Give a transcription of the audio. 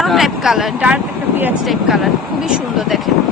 Type colour, dark একটা পেঁয়াজ type colour, খুবই সুন্দর দেখেন।